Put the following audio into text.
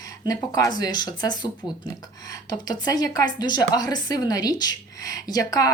Не показує, що це супутник. Тобто це якась дуже агресивна річ, яка